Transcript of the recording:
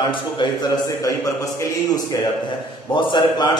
Plants को कई तरह से कई पर्पस के लिए यूज किया जाता है। बहुत सारे प्लांट्स।